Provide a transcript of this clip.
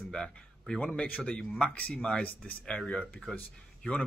In there. But you want to make sure that you maximize this area because you want to